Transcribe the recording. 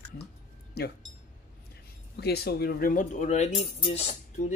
Yeah. Okay, so we removed already this two.